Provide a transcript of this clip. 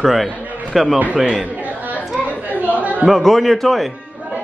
Cry. Look at Mel playing. Mel, go in your toy.